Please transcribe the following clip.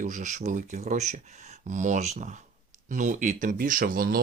Вже ж великі гроші можна. Ну і тим більше воно.